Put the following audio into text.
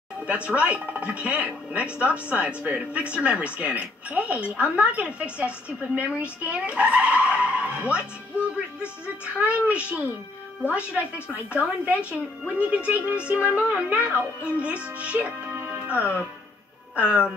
That's right, you can. Next up, Science Fair to fix your memory scanner. Hey, I'm not gonna fix that stupid memory scanner. What? Wilbert, this is a time machine. Why should I fix my dumb invention when you can take me to see my mom now in this ship?